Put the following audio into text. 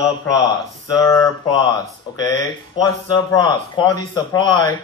Surplus, surplus, okay? What's surplus? Quantity supply.